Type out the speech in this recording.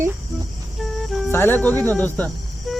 ಸಾಲ್ಯಾಕ ಹೋಗಿದ್ನ ದೋಸ್ತ.